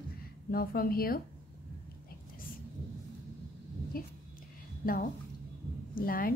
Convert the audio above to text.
Now from here like this. Okay, now land.